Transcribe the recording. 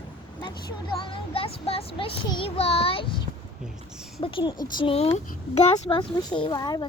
Bak şurada onun gaz basma şeyi var. Evet. Bakın içine gaz basma şeyi var.